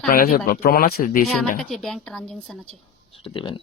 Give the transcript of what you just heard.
আপনার কাছে প্রমাণ আছে দিয়েছেন? হ্যাঁ, আমার কাছে ব্যাংক ট্রানজেকশন আছে। সেটা দেবেন।